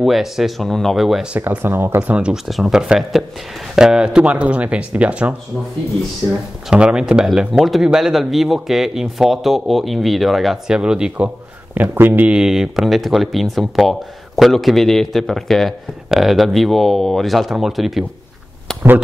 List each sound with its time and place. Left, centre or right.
0.0 s speech: centre
1.3 s speech: centre
1.6 s speech: right
6.2 s speech: centre
6.7 s speech: centre
12.3 s speech: centre
18.7 s a sound: centre